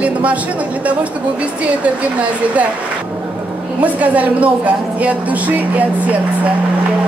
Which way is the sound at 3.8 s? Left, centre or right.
Right.